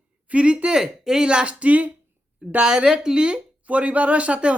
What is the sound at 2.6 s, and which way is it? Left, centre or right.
Speech, right.